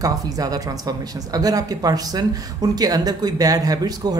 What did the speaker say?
काफ़ी ज़्यादा ट्रांसफॉर्मेशंस। अगर आपके पर्सन उनके अंदर कोई बैड हैबिट्स को